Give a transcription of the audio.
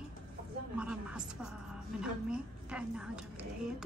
مرة معصبة من أمي لأنها جابت العيد.